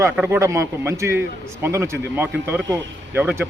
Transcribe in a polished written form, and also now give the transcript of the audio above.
అక్కడ కూడా మాకు మంచి స్పందన వచ్చింది. మాకు ఇంతవరకు ఎవరు.